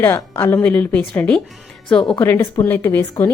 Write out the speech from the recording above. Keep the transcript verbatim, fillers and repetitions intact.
అల్లం వెల్లుల్లి పేస్ట్ అండి. సో ఒక రెండు స్పూన్లు అయితే వేసుకొని.